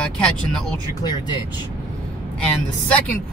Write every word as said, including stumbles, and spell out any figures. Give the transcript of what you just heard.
Catch in the ultra clear ditch. And the second